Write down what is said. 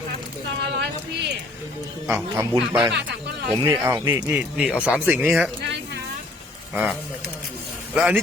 ซองละ100ครับพี่ อ้าวทำบุญไป ผมนี่เอานี่นี่นี่เอาสามสิ่งนี้ฮะ ได้ครับ แล้วอันนี้